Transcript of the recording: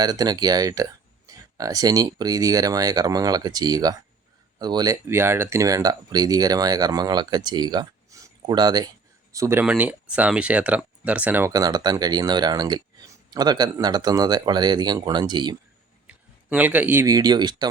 പരിഹാരത്തിനൊക്കെയായിട്ട് ശനി പ്രീതികരമായ കർമ്മങ്ങളൊക്കെ ചെയ്യുക. അതുപോലെ വ്യാഴത്തിന് വേണ്ട പ്രീതികരമായ കർമ്മങ്ങളൊക്കെ ചെയ്യുക. കൂടാതെ സുബ്രഹ്മണ്യ സ്വാമി ക്ഷേത്രം ദർശനമൊക്കെ നടത്താൻ കഴിയുന്നവരാണെങ്കിൽ അതൊക്കെ നടത്തുന്നത് വളരെയധികം ഗുണം ചെയ്യും. നിങ്ങൾക്ക് ഈ വീഡിയോ ഇഷ്ടം.